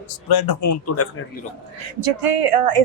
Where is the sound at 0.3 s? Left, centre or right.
Left.